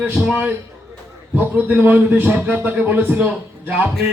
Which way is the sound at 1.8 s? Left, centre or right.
Right.